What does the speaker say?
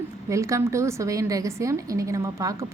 Welcome to சுவையின் ரகசியம். இன்றைக்கி நம்ம பார்க்க